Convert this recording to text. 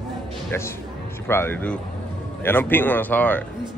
Yes, she probably do. Yeah, them pink ones hard.